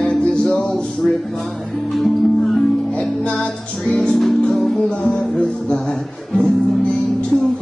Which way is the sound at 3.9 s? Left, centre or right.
Centre.